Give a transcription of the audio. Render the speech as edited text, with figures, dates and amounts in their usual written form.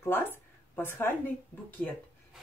Класс «Пасхальный букет».